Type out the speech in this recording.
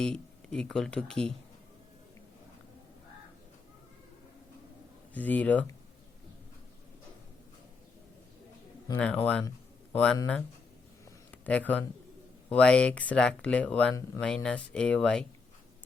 Equal to কি? Zero না, one, one না? এখন ওয়াই এক্স রাখলে one minus A Y.